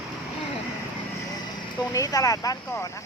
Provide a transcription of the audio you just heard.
ตรงนี้ตลาดบ้านเกาะนะ